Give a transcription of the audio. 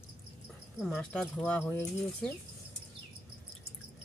মাছটা ধোয়া হয়ে গিয়েছে।